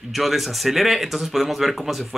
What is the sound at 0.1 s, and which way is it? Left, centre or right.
Speech, centre.